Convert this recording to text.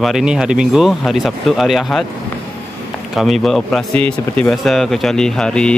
Hari ini hari Minggu, hari Sabtu, hari Ahad kami beroperasi seperti biasa kecuali hari